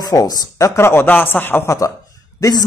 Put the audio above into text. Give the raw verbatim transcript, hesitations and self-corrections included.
False. اقرأ وضع صح أو خطأ. This is.